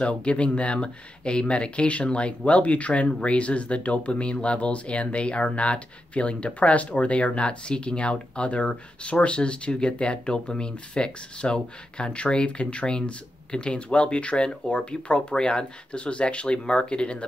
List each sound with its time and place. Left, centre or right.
0.0 s speech: left
7.3 s speech: left